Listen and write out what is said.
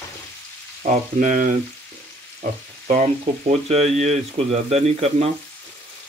आपने अख्ताम को पहुँचा है ये, इसको ज़्यादा नहीं करना।